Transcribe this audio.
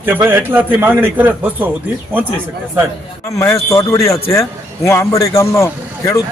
કે ભાઈ એટલાથી માંગણી કરે 200 સુધી પહોંચી શકે. સાહેબ, મહેશ ચોટવડિયા છે, હું આંબડી ગામનો ખેડૂત.